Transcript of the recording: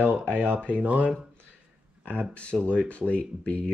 ARP9. Absolutely beautiful.